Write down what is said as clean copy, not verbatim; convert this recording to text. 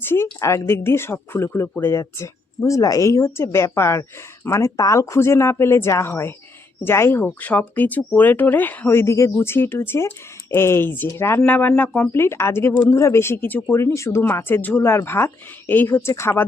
আর একদিক দিয়ে সব খুলে খুলে পড়ে যাচ্ছে, বুঝলা? এই হচ্ছে ব্যাপার, মানে তাল খুঁজে না পেলে যা হয়। যাই হোক, সব কিছু করে টোরে ওইদিকে গুছিয়ে টুছিয়ে এই যে রান্না বান্না কমপ্লিট। আজকে বন্ধুরা বেশি কিছু করিনি, শুধু মাছের ঝোল আর ভাত, এই হচ্ছে খাবার।